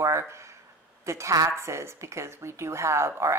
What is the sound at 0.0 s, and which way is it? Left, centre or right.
Speech, right.